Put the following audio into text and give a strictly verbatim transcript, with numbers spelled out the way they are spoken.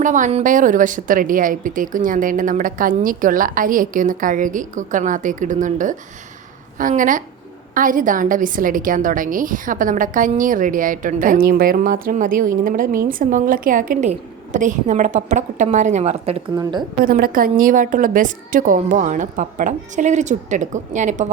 നമ്മുടെ വൺപയർ ഒരു വശത്ത് റെഡി ആയപ്പോഴത്തേക്കും ഞാൻ വേണ്ട നമ്മുടെ കഞ്ഞിക്കുള്ള അരിയൊക്കെ ഒന്ന് കഴുകി കുക്കറിനകത്തേക്ക് ഇടുന്നുണ്ട്. അങ്ങനെ അരി ദാണ്ട വിസിലടിക്കാൻ തുടങ്ങി. അപ്പോൾ നമ്മുടെ കഞ്ഞി റെഡി ആയിട്ടുണ്ട്. കഞ്ഞിയും പയറും മാത്രം മതിയോ? ഇനി നമ്മുടെ മെയിൻ സംഭവങ്ങളൊക്കെ ആക്കണ്ടേ? അപ്പോൾ ദേ നമ്മുടെ പപ്പട കുട്ടന്മാരെ ഞാൻ വറുത്തെടുക്കുന്നുണ്ട്. അപ്പോൾ നമ്മുടെ കഞ്ഞിയുമായിട്ടുള്ള ബെസ്റ്റ് കോംബോ ആണ് പപ്പടം. ചിലവർ ചുട്ടെടുക്കും, ഞാനിപ്പോൾ.